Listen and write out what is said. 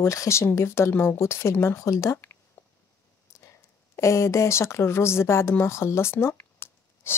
والخشن بيفضل موجود في المنخل ده. ده شكل الرز بعد ما خلصنا.